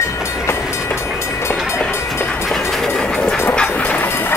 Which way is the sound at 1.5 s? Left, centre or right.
Centre.